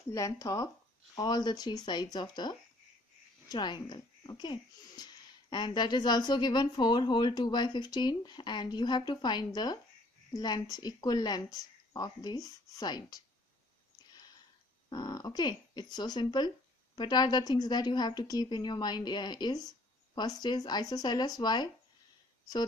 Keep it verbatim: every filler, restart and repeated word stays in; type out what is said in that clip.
length of all the three sides of the triangle. Okay, and that is also given four whole two by fifteen, and you have to find the length, equal length of this side. Uh, okay, it's so simple. What are the things that you have to keep in your mind uh, is, first is isosceles. Why? So